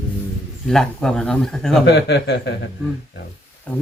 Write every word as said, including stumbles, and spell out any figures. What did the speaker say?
ม ล้านกว่ามันเนาะ อืม ครับ ต้อง